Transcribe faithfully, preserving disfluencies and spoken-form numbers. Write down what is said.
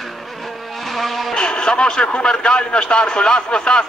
Samo še Hubert Gali na štartu, Laszlo Sas.